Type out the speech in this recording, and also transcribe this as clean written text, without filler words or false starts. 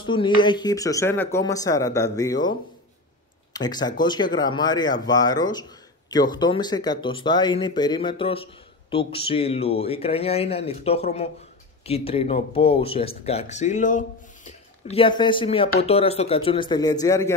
Μπαστούνι έχει ύψος 1,42, 600 γραμμάρια βάρος και 8,5 εκατοστά είναι η περίμετρος του ξύλου. Η κρανιά είναι ανοιχτόχρωμο κιτρινοπό ουσιαστικά ξύλο. Διαθέσιμη από τώρα στο katsounes.gr.